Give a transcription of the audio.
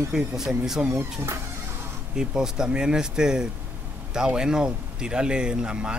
Y pues se me hizo mucho. Y pues también está bueno tirarle en la mano.